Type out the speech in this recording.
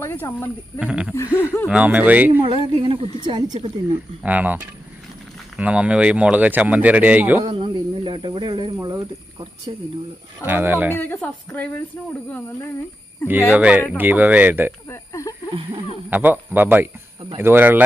ചമ്മന്തി. എന്നാ മമ്മി പോയി ഈ മുളകൊക്കെ ഇങ്ങനെ കുത്തിച്ചാലിച്ചൊക്കെ തിന്നും. ആണോ? എന്നാ മമ്മി പോയി മുളക് ചമ്മന്തി റെഡി ആയിക്കോ. മുളകൊന്നും തിന്നില്ല കേട്ടോ. ഇവിടെ ഉള്ളൊരു മുളക് കുറച്ചേ തിന്നുള്ളൂ. അതല്ലേ. ഇതൊക്കെ സബ്സ്ക്രൈബേഴ്സിന് കൊടുക്കുവാന്നല്ലേ? Give away ആയിട്ട്. അപ്പോൾ ബൈ. ഇതുപോലെയുള്ള.